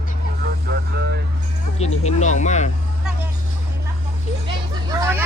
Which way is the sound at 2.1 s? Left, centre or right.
Left.